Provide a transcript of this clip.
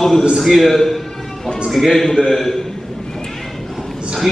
די זכיה האט אונז געגעבן די זכיה.